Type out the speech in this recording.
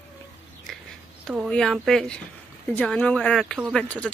तो यहाँ पे जानवर वगैरह रखे हुए, मैंने सोचा।